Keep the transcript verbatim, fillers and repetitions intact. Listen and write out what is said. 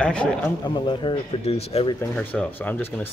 Actually, I'm, I'm gonna let her produce everything herself. So I'm just gonna